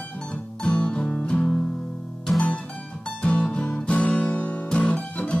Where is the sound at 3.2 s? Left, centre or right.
Left.